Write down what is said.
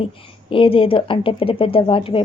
ఏదేదో అంటే పెద్ద పెద్ద వాటి వైపు.